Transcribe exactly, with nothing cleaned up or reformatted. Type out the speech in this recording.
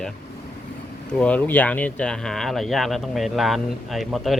ตัวลูกยางนี่จะหาอะไรยากแล้วต้องไปร้านไอ้มอเตอร์